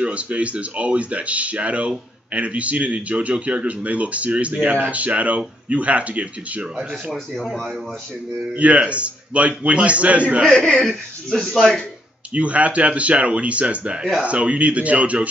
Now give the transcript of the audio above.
Kinshiro's face, there's always that shadow. And if you've seen it in JoJo characters, when they look serious, they got that shadow. You have to give Kinshiro that. I just want to see Omae wa Shinderu. Yes. Like, when he says that. It's just like... You have to have the shadow when he says that. Yeah. So you need the JoJo